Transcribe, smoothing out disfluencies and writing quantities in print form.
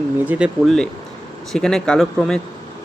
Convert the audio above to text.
মেঝেতে পড়লে সেখানে কালক্রমে।